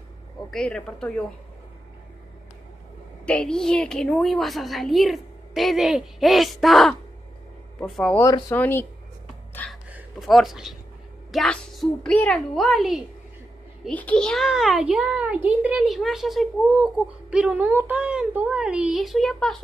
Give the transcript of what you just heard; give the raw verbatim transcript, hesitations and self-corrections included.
Ok, reparto yo. Te dije que no ibas a salirte de esta. Por favor, Sonic. Por favor, Sonic. Ya supéralo, vale. Es que ya, ya, ya entré al Smash hace poco, pero no tanto, vale. Eso ya pasó.